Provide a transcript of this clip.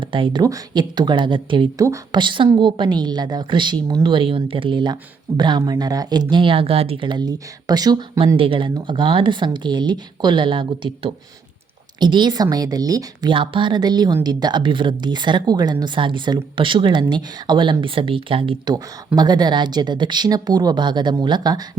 ಇದ್ರು. ಎತ್ತುಗಳ ಅಗತ್ಯವಿತ್ತು. ಪಶುಸಂಗೋಪನೆ ಇಲ್ಲದ ಕೃಷಿ ಮುಂದುವರಿಯುವಂತಿರಲಿಲ್ಲ. ಬ್ರಾಹ್ಮಣರ ಯಜ್ಞಯಾಗಾದಿಗಳಲ್ಲಿ ಪಶು ಮಂದೆಗಳನ್ನು ಅಗಾಧ ಸಂಖ್ಯೆಯಲ್ಲಿ ಕೊಲ್ಲಲಾಗುತ್ತಿತ್ತು. ಇದೇ ಸಮಯದಲ್ಲಿ ವ್ಯಾಪಾರದಲ್ಲಿ ಹೊಂದಿದ್ದ ಅಭಿವೃದ್ಧಿ ಸರಕುಗಳನ್ನು ಸಾಗಿಸಲು ಪಶುಗಳನ್ನೇ ಅವಲಂಬಿಸಬೇಕಾಗಿತ್ತು. ಮಗಧ ರಾಜ್ಯದ ದಕ್ಷಿಣ ಪೂರ್ವ ಭಾಗದ ಮೂಲಕ.